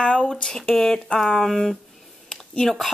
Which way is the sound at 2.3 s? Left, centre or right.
Centre.